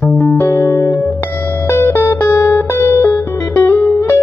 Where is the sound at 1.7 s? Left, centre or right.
Left.